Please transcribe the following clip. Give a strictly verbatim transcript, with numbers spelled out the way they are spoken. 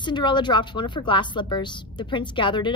Cinderella dropped one of her glass slippers. The prince gathered it